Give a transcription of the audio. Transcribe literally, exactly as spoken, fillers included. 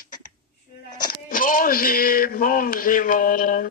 Bon, j'ai, bon, j'ai, bon.